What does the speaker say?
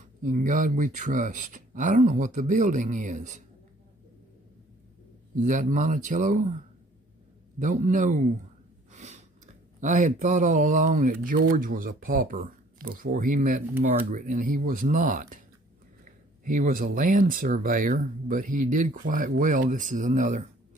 In God we trust. I don't know what the building is. Is that Monticello? Don't know. I had thought all along that George was a pauper before he met Margaret, and he was not. He was a land surveyor, but he did quite well. This is another.